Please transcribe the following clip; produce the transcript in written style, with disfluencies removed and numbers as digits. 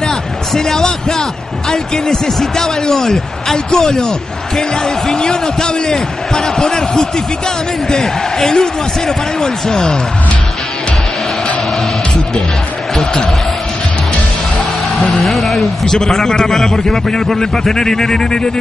Se la baja al que necesitaba el gol, al Colo, que la definió notable para poner justificadamente el 1-0 para el Bolso. Fútbol por cable. Bueno, y ahora hay un Para, porque va a Peñarol por el empate. Neri, Neri, Neri, Neri.